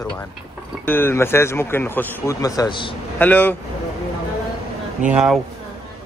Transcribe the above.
معانا. المساج ممكن نخش foot massage. Hello، 你好.